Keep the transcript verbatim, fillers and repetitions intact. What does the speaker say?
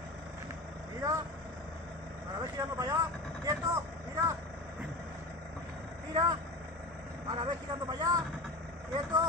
Mira. Ahora ve girando para allá. Quieto. Mira. Mira. Ahora ve girando para allá. Quieto.